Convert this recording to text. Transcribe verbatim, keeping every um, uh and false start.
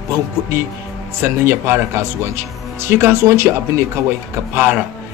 Kuɗi sannan ya fara kasuwanci. Shi kasuwanci abu ne kawai ka fara.